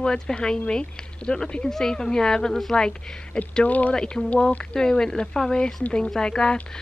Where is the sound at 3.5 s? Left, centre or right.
Left.